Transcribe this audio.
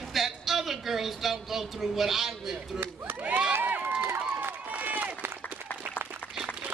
That other girls don't go through what I went through.